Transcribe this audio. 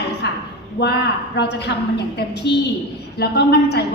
ค่ะว่าเราจะทำมันอย่างเต็มที่ แล้วก็มั่นใจ